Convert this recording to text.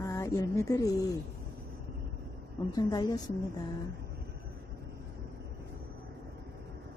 열매들이 엄청 달렸습니다.